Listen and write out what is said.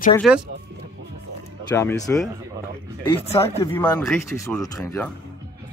Change this? Chamisul. Ich zeig dir, wie man richtig Soju trinkt, ja?